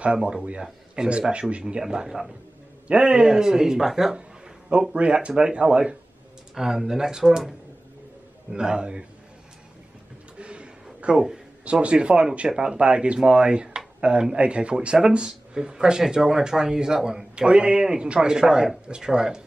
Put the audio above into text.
Per model, yeah. Any specials, you can get them back up. Yay! Yeah, so he's back up. Oh, reactivate. Hello. And the next one? No. No. Cool. So obviously the final chip out of the bag is my AK-47s. The question is, do I want to try and use that one? Oh yeah, you can try and get it back in. Let's try it.